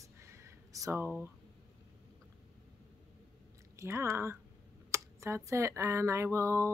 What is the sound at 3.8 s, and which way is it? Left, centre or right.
A woman's voice, right.